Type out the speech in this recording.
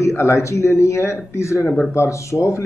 इलायची लेनी है, तीसरे नंबर पर सौंफ।